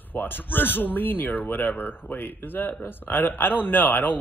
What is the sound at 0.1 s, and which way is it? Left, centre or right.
Speech, left.